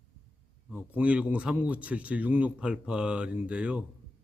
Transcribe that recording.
010-3977-6688인데요.